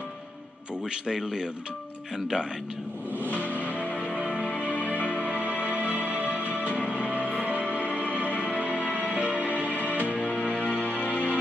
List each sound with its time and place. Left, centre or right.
1.0 s a man's voice: right
3.5 s music: right
4.6 s music: left
5.7 s music: right
7.6 s music: left
9.1 s music: right
9.7 s music: left